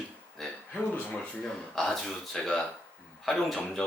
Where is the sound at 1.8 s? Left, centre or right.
Centre.